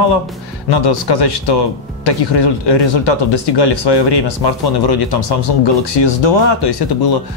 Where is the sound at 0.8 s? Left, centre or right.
Left.